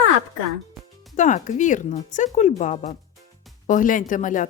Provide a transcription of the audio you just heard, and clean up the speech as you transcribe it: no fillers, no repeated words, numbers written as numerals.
Бабка. Так, вірно, це кульбаба. Погляньте, малята.